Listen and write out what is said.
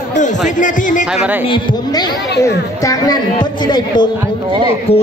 10 นาทีในการหนีบผมเด้ จากนั้นเพิ่นสิได้ปลงผม สิได้โก